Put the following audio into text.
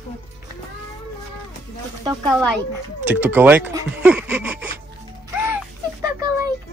Тиктока лайк. Тиктока лайк? Тиктока лайк.